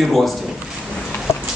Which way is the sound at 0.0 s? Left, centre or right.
Centre.